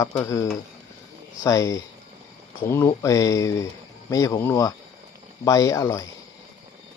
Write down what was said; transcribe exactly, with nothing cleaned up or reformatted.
ก็คือ ใส่ ผงนัวเอ ไม่ใช่ผงนัว ใบอร่อย